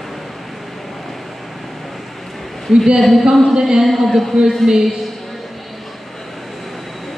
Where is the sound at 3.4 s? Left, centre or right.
Centre.